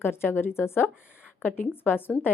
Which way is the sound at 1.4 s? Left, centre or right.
Left.